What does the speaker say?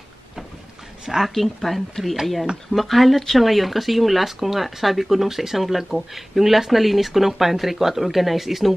Sa aking pantry, ayan. Makalat siya ngayon kasi yung last ko nga, sabi ko nung sa isang vlog ko, yung last na linis ko ng pantry ko at organize is nung